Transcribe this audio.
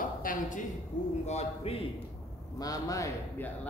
Tăng jêh bu nkoch bri ma may, ƀiălah